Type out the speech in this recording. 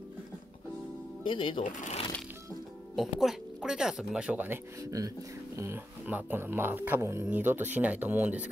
ええぞ、ええぞ。お、これで遊びましょうかね。うん。うん。まあ、まあ、多分二度としないと思うんですけど。